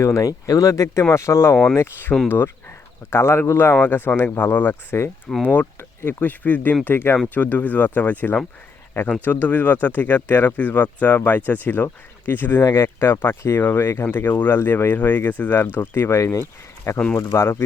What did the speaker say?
নাই। এগুলো দেখতে মাশাআল্লাহ অনেক সুন্দর, কালারগুলো আমার কাছে অনেক ভালো লাগছে। মোট 21 পিস ডিম থেকে আমি 14 পিস বাচ্চা পাইছিলাম। এখন 14 পিস বাচ্চা থেকে 13 পিস বাচ্চা বাইচা ছিল। কিছুদিন আগে একটা পাখি এভাবে এখান থেকে উড়াল দিয়ে বের হয়ে গেছে, যার ধরতেই পারিনি। এখন মোট 12 পিস।